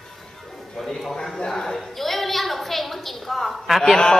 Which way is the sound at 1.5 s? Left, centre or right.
Centre.